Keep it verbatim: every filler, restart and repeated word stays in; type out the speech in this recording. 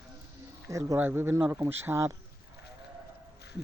এর গোড়ায় বিভিন্ন রকম সার।